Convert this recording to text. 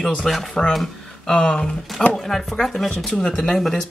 Beatles lamp from. Oh, and I forgot to mention too that the name of this